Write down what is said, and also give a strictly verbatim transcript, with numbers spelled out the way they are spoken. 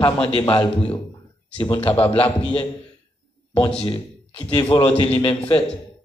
Pas demander mal pour eux. C'est pour nous capable la prière. Bon Dieu, quitter volonté lui-même faite.